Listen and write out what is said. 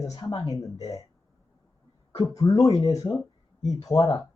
사망했는데 그 불로 인해서 이 도화락,